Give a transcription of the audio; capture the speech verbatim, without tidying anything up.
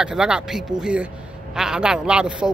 Because I got people here. I, I got a lot of folks.